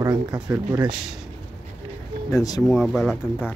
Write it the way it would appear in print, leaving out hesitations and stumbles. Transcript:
Orang kafir Quraisy dan semua bala tentara.